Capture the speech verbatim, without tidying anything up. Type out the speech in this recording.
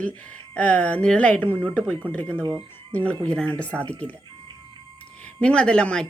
നിഴലായിട്ട് മുന്നോട്ട് പോയിക്കൊണ്ടിരിക്കുന്നുവോ, നിങ്ങൾക്ക് ഉയരാനായിട്ട് സാധിക്കില്ല. നിങ്ങളതെല്ലാം മാറ്റി.